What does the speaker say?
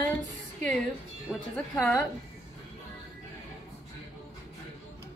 Scoop, which is a cup.